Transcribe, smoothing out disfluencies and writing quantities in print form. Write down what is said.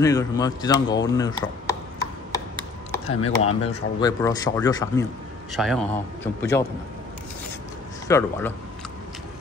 那个什么鸡蛋糕的那个勺，他也没给我安排个勺，我也不知道勺叫啥名啥样啊，就不叫他们，炫就完了。